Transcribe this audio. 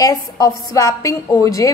S of swapping OJ.